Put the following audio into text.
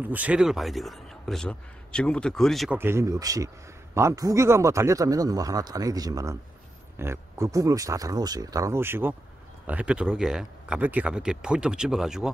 세력을 봐야 되거든요. 그래서 지금부터 거리직각 개념이 없이 만 두 개가 뭐 달렸다면은 뭐 하나 따내야 되지만은, 예, 그 구분 없이 다 달아놓으세요. 달아놓으시고 햇볕 들어오게 가볍게 가볍게 포인트 집어가지고.